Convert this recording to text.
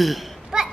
But